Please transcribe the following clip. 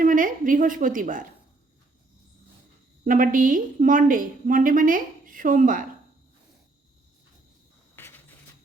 মানে বৃহস্পতিবার। Number D, Monday. Monday মানে সোমবার।